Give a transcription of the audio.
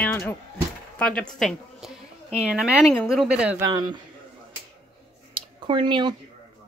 Oh, fogged up the thing. And I'm adding a little bit of cornmeal.